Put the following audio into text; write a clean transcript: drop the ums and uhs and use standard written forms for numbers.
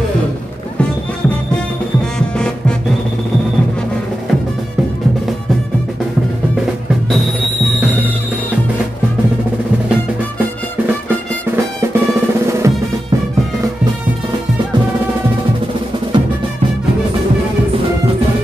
(no speech)